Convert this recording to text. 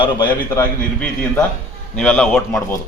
ಯಾರು ಭಯಭೀತರಾಗಿ ನಿರ್ಭೀತಿಯಿಂದ ನೀವೆಲ್ಲ ವೋಟ್ ಮಾಡ್ಬೋದು.